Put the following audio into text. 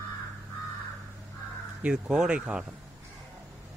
இது கோடை காலம்.